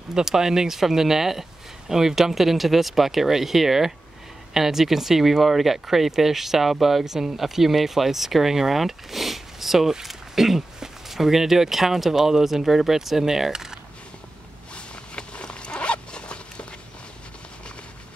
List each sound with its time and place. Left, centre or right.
0.1 s speech: centre
15.1 s zipper: centre